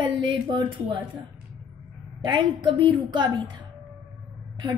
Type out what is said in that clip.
पहले बर्थ हुआ था। टाइम कभी रुका भी था।